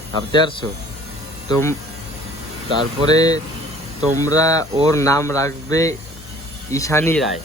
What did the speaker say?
ভাবতে পারছো? তারপরে তোমরা ওর নাম রাখবে ঈশানী রায়।